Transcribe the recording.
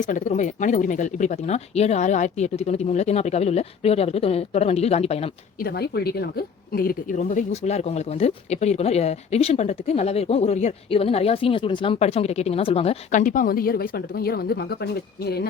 பண்ணுறதுக்கு ரொம்ப மனித உரிமைகள் இப்படி பார்த்தீங்கன்னா 7/6/1893 தென்னாப்பிரிக்காவில் உள்ள பிரிட்டோரியாவிற்கு தொடர் வண்டியில் காந்தி பயணம். இந்த மாதிரி ஃபுல் டீட்டெயில் நமக்கு இங்கே இருக்குது. இது ரொம்பவே யூஸ்ஃபுல்லாக இருக்கும் உங்களுக்கு. வந்து எப்படி இருக்கும்னா ரிவிஷன் பண்ணுறதுக்கு நல்லாவே இருக்கும். ஒரு ஒரு இயர் இது வந்து நிறையா சீனியர் ஸ்டூடெண்ட்ஸ்லாம் படிச்சவங்க கிட்ட கேட்டிங்கன்னா சொல்லுவாங்க, கண்டிப்பாக அவங்க வந்து இயர் ரிவைஸ் பண்ணுறதுக்கும் இயர் வந்து மக்கப் பண்ணி நீங்கள் என்ன.